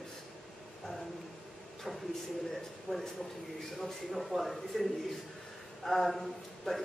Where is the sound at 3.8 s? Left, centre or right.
Centre.